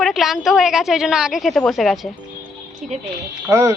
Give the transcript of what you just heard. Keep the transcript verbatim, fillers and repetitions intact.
করে ক্লান্ত হয়ে গেছে, ওই জন্য আগে খেতে বসে গেছে। খিদে পেয়ে গেছে।